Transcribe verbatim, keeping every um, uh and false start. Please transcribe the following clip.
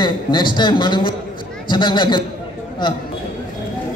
Next time మనం ఖచ్చితంగా.